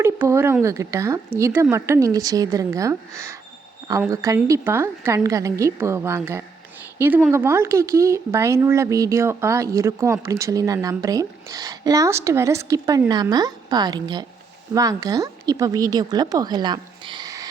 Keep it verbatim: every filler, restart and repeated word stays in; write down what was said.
இப்படி போகிறவங்க கிட்ட இதை மட்டும் நீங்கள் செய்திருங்க, அவங்க கண்டிப்பாக கண் கலங்கி போவாங்க. இது உங்கள் வாழ்க்கைக்கு பயனுள்ள வீடியோவாக இருக்கும் அப்படின்னு சொல்லி நான் நம்புகிறேன். லாஸ்ட் வரை ஸ்கிப் பண்ணாமல் பாருங்கள். வாங்க இப்போ வீடியோக்குள்ளே போகலாம்.